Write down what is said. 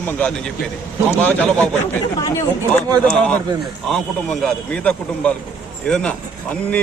కాదు అని చెప్పేది. ఆమె బాగా చాలా బాగుపడిపోయింది. ఆ కుటుంబం కాదు, మిగతా కుటుంబాలకు ఏదన్నా అన్ని.